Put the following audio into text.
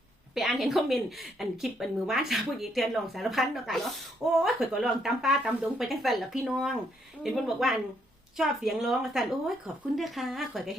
ไปอ่านเห็นคอมเมนต์อันคลิปอันมื้อวานสาวผู้หญิงเตือนลองสารพันเนาะค่ะเนาะโอ้ยข่อยก็ลองตามป่าตามดงไปจังซั่นล่ะพี่น้อง เห็นเพิ่นบอกว่าอันชอบเสียงร้องว่าซั่นโอ้ยขอบคุณเด้อค่ะข่อยก็